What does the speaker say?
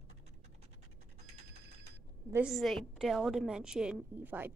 This is a Dell Dimension E5.